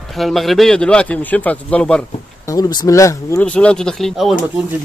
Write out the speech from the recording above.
إحنا المغربية دلوقتي مش ينفع تفضلوا بره. قولوا بسم الله، قولوا بسم الله انتوا داخلين. أول ما تقول.